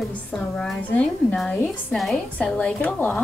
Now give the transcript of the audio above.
Pretty slow rising. Nice, nice. I like it a lot.